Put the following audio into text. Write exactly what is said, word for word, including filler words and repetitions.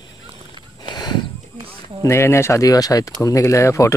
नया नया शादी हुआ शायद, घूमने के लिए आया, फोटो।